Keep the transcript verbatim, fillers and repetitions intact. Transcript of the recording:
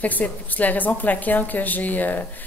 Fait que c'est la raison pour laquelle que j'ai euh,